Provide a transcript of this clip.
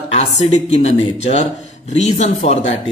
Acidic in nature. Reason for that.